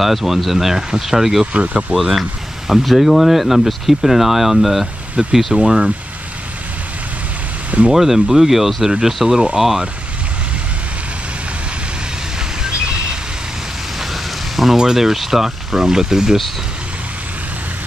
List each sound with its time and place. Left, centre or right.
0.0 s speech: centre
1.5 s speech: right
2.0 s speech: centre
2.7 s speech: centre
5.2 s speech: right
7.9 s speech: centre
14.8 s speech: centre